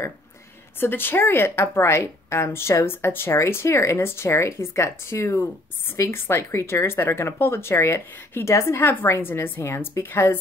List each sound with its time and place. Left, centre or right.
0.7 s a woman's voice: left